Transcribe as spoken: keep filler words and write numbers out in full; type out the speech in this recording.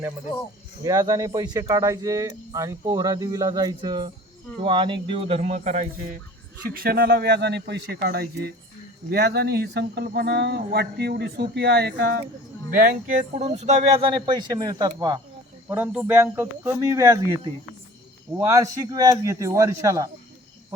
मध्ये व्याजाने पैसे काढायचे आणि पोहरादेवीला जायचं किंवा अनेक देवधर्म करायचे, शिक्षणाला व्याजाने पैसे काढायचे. व्याजाने ही संकल्पना वाटते एवढी सोपी आहे का? बँकेकडून सुद्धा व्याजाने पैसे मिळतात बा, परंतु बँक कमी व्याज घेते, वार्षिक व्याज घेते वर्षाला.